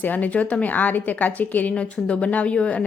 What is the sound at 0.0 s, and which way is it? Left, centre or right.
A woman's voice, left.